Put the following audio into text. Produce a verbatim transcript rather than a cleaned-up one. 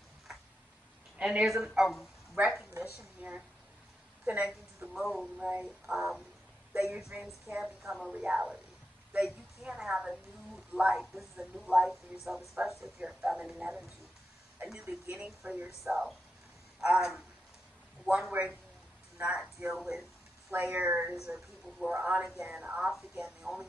And there's an, a recognition here connecting to the moon, right? Um, that your dreams can become a reality. That you can have a new life. This is a new life for yourself, especially if you're a feminine energy. A new beginning for yourself. Um, one where you do not deal with players or people who are on again, off again. They only